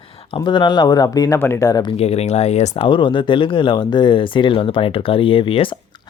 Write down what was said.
50 நாளில் அவர் அப்படி என்ன பண்ணிட்டார் அப்படின்னு கேட்குறீங்களா? எஸ், அவர் வந்து தெலுங்குல வந்து சீரியல் வந்து பண்ணிகிட்ருக்காரு, ஏவிஎஸ்.